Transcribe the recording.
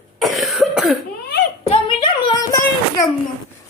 Ya midem bulandı, ben yiyeceğim bunu.